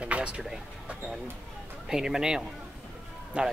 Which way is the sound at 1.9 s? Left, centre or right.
Centre.